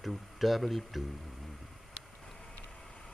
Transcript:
Do W do.